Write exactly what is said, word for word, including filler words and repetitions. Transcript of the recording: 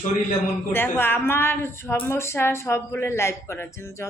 শরীর এমন দেখো, করতেছে। আমার সমস্যা সব বলে লাইভ করার জন্য।